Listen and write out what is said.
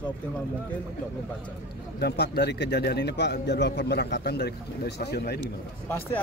Optimal mungkin 24 jam. Dampak dari kejadian ini Pak, jadwal pemberangkatan dari stasiun lain gimana? Pasti.